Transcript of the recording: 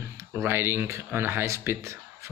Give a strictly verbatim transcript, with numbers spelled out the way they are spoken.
Riding on a high speed.